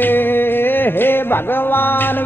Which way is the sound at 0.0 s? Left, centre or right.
Left.